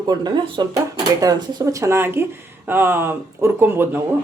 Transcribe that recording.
ಹುರ್ಕೊಂಡ್ರೆ ಸ್ವಲ್ಪ ಬೆಟರ್ ಅನಿಸುತ್ತೆ, ಸ್ವಲ್ಪ ಚೆನ್ನಾಗಿ ಹುರ್ಕೊಬೋದು ನಾವು.